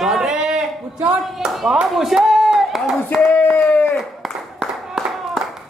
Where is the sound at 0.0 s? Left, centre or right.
Centre.